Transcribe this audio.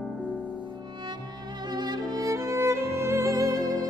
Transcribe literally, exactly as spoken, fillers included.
(no speech)